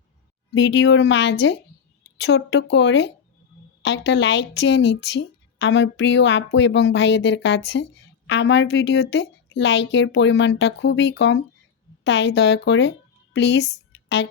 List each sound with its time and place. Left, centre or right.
0.5 s a woman's voice: left